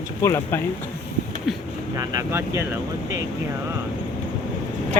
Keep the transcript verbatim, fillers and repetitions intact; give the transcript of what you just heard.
Chỉ bù là bay. Là là có chia là vấn đề kia.